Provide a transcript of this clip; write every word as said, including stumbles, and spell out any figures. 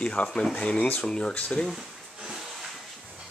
Hoffman paintings from New York City.